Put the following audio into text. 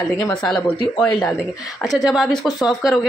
देंगे, मसाला बोलती हूँ, ऑयल डाल देंगे। अच्छा, जब आप इसको सर्व करोगे।